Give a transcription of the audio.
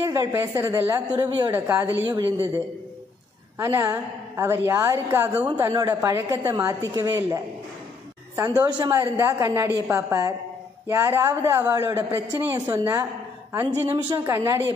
சிஷ்யர்கள் பேசுறதெல்லாம் துறவியோட காதுலையும் விழுந்தது. ஆனா அவர் யாருக்காகவும் தன்னோட பழக்கத்தை மாத்திக்கவே இல்லை. சந்தோஷமா இருந்தா கண்ணாடியை பார்ப்பார். யாராவது அவளோட பிரச்சனையை சொன்னா 5 நிமிஷம் கண்ணாடியை